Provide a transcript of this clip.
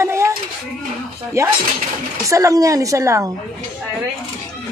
Ano yan? Yan. Isa lang yan, isa lang.